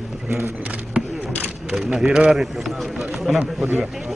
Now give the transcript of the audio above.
Hero గారు కొద్దిగా.